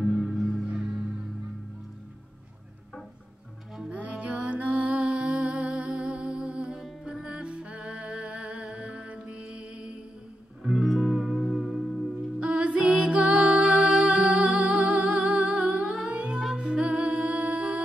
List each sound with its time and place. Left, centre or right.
0.0 s music: centre
3.9 s music: right
10.6 s music: centre
12.4 s music: centre
14.0 s humming: centre
16.5 s music: centre